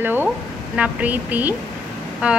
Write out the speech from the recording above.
Hello, நான் ப்ரீத்தி.